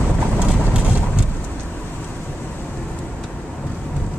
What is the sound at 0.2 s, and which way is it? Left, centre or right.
Vehicle, right.